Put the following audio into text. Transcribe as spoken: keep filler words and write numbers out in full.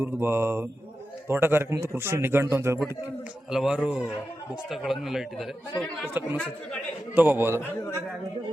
ಇವ್ರದ್ದು ಬ- ತೋಟಗಾರಿಕೆ ಮತ್ತು ಕೃಷಿ ನಿಘಂಟು ಅಂತ ಹೇಳ್ಬಿಟ್ಟು ಹಲವಾರು ಪುಸ್ತಕಗಳನ್ನೆಲ್ಲ ಇಟ್ಟಿದ್ದಾರೆ. ಸೊ ಪುಸ್ತಕವನ್ನು ತಗೋಬಹುದು.